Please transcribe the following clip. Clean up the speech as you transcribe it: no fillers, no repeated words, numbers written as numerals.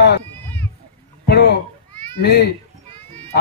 इप्पुडु मी।